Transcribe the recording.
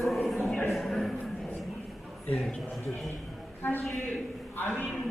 예, 좀 줄여주세요. 사실 아윈.